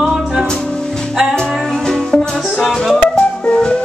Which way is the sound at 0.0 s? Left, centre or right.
Centre.